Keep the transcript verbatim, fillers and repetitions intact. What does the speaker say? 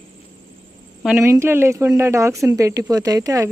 మనం ఇంట్లో లేకుండా డాగ్స్ని పెట్టిపోతే అయితే అవి.